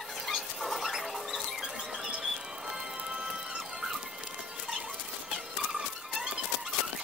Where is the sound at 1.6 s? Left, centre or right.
Centre.